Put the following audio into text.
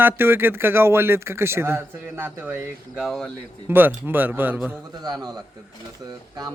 नातेवाईक आहेत का गाववाले आहेत का कसे आहेत? हा, सगळे नातेवाईक, गाववाले ते. बर बर बर बर सोबतच आणावं लागतं, जसं काम.